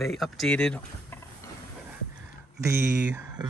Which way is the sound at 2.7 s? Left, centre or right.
Centre.